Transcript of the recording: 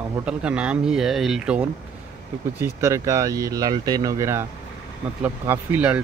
Hotel का नाम ही है हिल्टन। तो कुछ इस तरह का ये लालटेन वगैरह, मतलब काफ़ी।